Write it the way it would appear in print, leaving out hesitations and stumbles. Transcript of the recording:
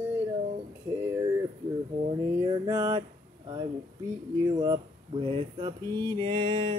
don't care if you're horny or not. I will beat you up with a penis.